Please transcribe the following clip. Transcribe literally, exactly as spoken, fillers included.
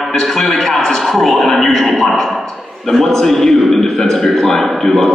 This clearly counts as cruel and unusual punishment. Then what say you in defense of your client, Duloc?